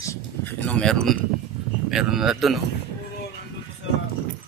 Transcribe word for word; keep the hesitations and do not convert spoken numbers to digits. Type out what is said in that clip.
Ano, meron meron na dun, oh.